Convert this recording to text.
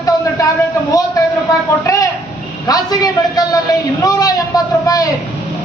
ಒಂದು ಟ್ಯಾಬ್ಲೆಟ್ 35 ರೂಪಾಯಿ ಕೊಟ್ಟರೆ, ಖಾಸಗಿ ಮೆಡಿಕಲ್ನಲ್ಲಿ 280 ರೂಪಾಯಿ.